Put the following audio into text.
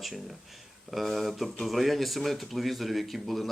Тобто в районі семи тепловізорів, які були.